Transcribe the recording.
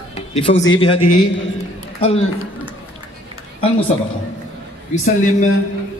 لفوزه بهذه المسابقة. يسلم.